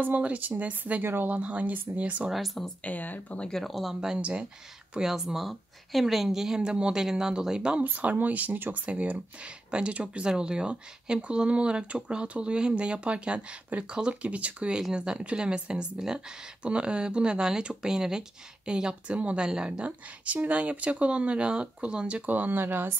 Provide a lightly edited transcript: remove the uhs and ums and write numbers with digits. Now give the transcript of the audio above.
Yazmalar içinde size göre olan hangisi diye sorarsanız eğer, bana göre olan bence bu yazma. Hem rengi hem de modelinden dolayı ben bu sarma işini çok seviyorum. Bence çok güzel oluyor. Hem kullanım olarak çok rahat oluyor hem de yaparken böyle kalıp gibi çıkıyor elinizden, ütülemeseniz bile. Bu nedenle çok beğenerek yaptığım modellerden. Şimdiden yapacak olanlara, kullanacak olanlara,